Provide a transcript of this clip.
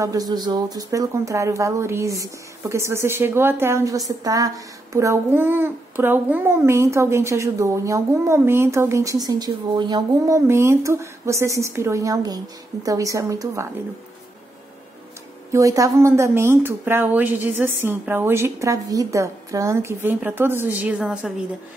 obras dos outros, pelo contrário, valorize, porque se você chegou até onde você está, por algum momento alguém te ajudou, em algum momento alguém te incentivou, em algum momento você se inspirou em alguém. Então isso é muito válido. E o oitavo mandamento para hoje diz assim, para hoje, para a vida, para ano que vem, para todos os dias da nossa vida.